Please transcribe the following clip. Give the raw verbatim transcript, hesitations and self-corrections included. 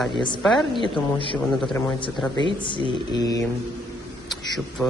Сперді, тому що вони дотримуються традиції і щоб.